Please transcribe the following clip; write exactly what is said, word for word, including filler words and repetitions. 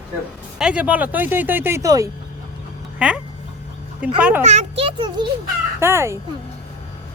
এই যে বলো, তৈ তৈ তৈ তৈ তৈ। হ্যাঁ, তুমি পারো? তাই?